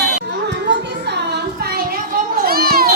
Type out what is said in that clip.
ลูกที่สองไปแล้วองหลง